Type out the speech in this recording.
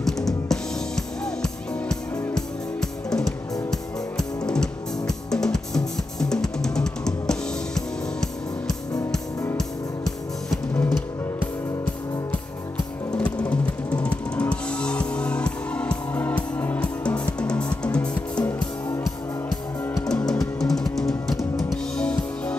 (no speech)